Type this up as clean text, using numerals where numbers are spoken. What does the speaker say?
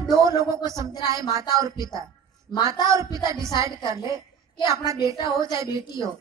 दो लोगों को समझना है, माता और पिता। माता और पिता डिसाइड कर ले कि अपना बेटा हो चाहे बेटी हो।